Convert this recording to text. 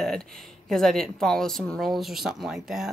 Because I didn't follow some rules or something like that.